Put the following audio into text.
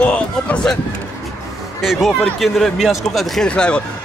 Oh, oppassen! Oké, ik hoor van de kinderen, Mias komt uit de gele glijbaan.